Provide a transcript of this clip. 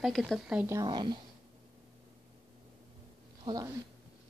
Like it's upside down. Hold on.